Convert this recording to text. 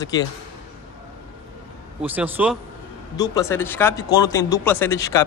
Aqui o sensor, dupla saída de escape. Quando tem dupla saída de escape,